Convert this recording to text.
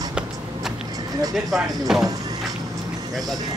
And I did find a new home. Right by the